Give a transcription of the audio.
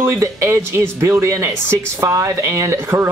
Believe that Edge is built in at 6'5", and Curt